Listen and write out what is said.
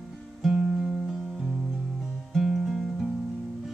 (no speech)